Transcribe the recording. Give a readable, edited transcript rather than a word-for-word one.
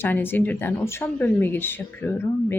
Tane zincirden oluşan bölüme giriş yapıyorum ve